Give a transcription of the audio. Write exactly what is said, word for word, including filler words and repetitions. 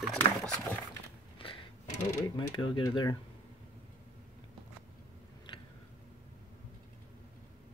It's impossible. Oh wait, might be able to get it there.